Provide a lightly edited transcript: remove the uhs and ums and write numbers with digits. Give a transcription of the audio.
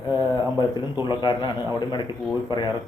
അമ്പലത്തിലും തുള്ളക്കാരനാണ്. അവിടെയും ഇടയ്ക്ക് പോയി പറയാറൊക്കെ.